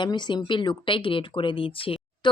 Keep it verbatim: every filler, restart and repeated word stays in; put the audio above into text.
আমি simple লুকটাই create করে দিচ্ছি। তো।